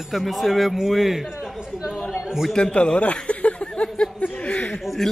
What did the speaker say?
También se ve muy, muy tentadora. Y